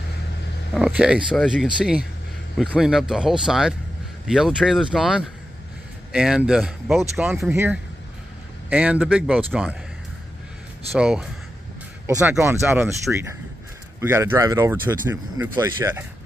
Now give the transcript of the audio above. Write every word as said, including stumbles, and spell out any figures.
Okay, so as you can see, we cleaned up the whole side. The yellow trailer's gone, and the boat's gone from here, and the big boat's gone. So, well, it's not gone, it's out on the street. We gotta drive it over to its new, new place yet.